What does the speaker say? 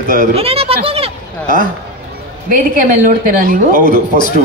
ಇದ್ರು. ವೇದಿಕೆ ಮೇಲೆ ನೋಡ್ತೀರಾ ನೀವು? ಹೌದು, ಫಸ್ಟ್.